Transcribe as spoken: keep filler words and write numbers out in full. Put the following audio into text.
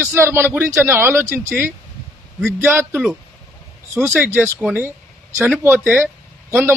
ఆలోచిస్తున్నారు మన గురించి అని ఆలోచించి విద్యార్థులు సూసైడ్ చేసుకొని చనిపోతే కొంత.